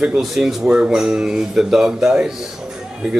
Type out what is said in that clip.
Difficult scenes were when the dog dies, because.